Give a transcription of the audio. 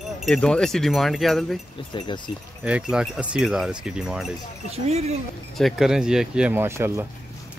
ये दो इसकी डिमांड क्या आदिल भाई? 1,80। 1,80,000 इसकी डिमांड है जी। चेक करें जी, एक ये माशाल्लाह।